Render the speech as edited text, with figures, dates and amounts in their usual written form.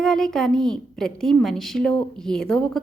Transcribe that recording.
కానీ ప్రతి మనిషిలో ఏదో ఒక